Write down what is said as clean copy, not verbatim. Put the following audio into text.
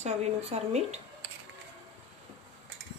चवीनुसार मीठ.